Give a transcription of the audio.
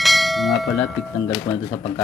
Nga pala, pigtanggal ko na ito sa pagka.